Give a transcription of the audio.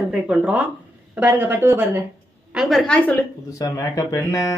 Celebrate பண்றோம். பாருங்க பட்டுவை பாருங்க, அங்க பாருங்க, ஹாய் சொல்லு. புதுசா மேக்கப் என்ன?